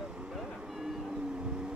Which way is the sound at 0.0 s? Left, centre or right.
Centre.